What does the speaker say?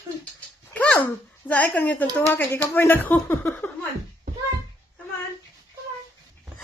Come. Zaay kon yung tuntuha kay gikapoy na ko. Come on. Come on. Come on. Come on.